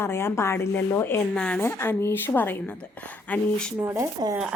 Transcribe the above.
പറയാൻ പാടില്ലല്ലോ എന്നാണ് അനീഷ് പറയുന്നത്. അനീഷിനോട്.